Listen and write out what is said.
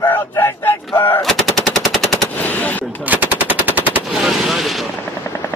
Barrel chase expert!